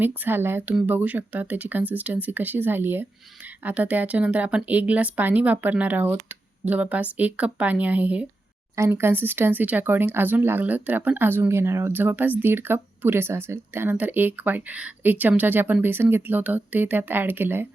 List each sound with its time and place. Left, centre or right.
0.0 s speech: centre